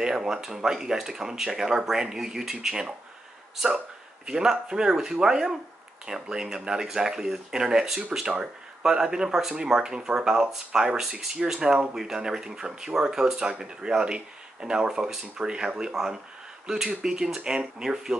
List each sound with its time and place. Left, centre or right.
0.0 s speech: centre
4.3 s speech: centre